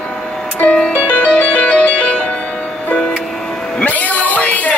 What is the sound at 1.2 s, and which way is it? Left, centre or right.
Music, left.